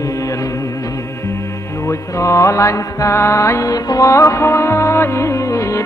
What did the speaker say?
នលួចស្រឡាញ់ផ្កាយខ្វល់ខ្វាយ។